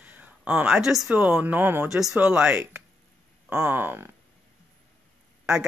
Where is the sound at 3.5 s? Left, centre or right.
Right.